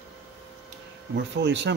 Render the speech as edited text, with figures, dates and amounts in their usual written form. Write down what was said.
And we're fully assembled.